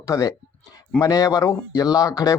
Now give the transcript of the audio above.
ಮನೆಯವರು ಎಲ್ಲ ಕಡೆ.